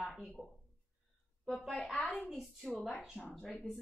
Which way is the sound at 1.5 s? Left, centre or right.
Centre.